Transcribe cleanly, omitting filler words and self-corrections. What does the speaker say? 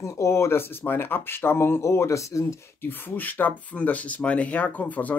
Oh, das ist meine Abstammung, oh, das sind die Fußstapfen, das ist meine Herkunft, was